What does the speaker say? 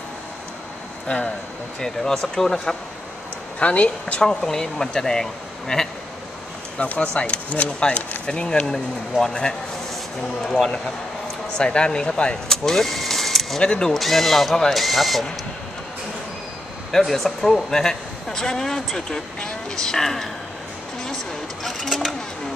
โอเค เดี๋ยวรอสักครู่นะครับ คราวนี้ช่องตรงนี้มันจะแดงนะฮะ เราก็ใส่เงินลงไปอันนี้เงิน 10,000 วอนนะฮะ 10,000 วอนนะครับ ใส่ด้านนี้เข้าไปปึ๊บมันก็จะดูดเงินเราเข้าไปครับผม แล้วเดี๋ยวสักครู่นะฮะ General ticket being issued. Please wait a few moments.